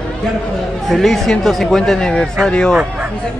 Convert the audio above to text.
Feliz 150 aniversario.